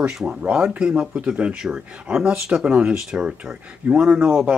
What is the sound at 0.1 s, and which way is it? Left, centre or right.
Speech, centre.